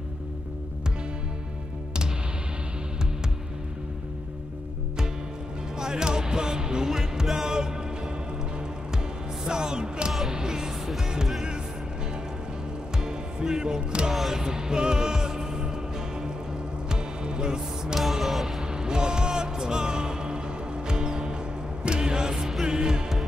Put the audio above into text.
I open the window, sound of the cities, feeble cries of birds, the smell of water, PSP.